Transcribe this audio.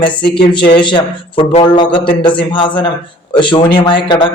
മെസ്സിക്കും ശേഷം ഫുട്ബോൾ ലോകത്തിന്റെ സിംഹാസനം ശൂന്യമായി.